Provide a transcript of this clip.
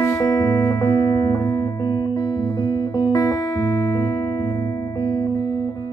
(no speech)